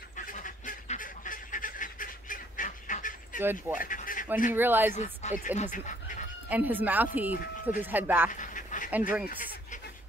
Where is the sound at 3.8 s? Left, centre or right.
Left.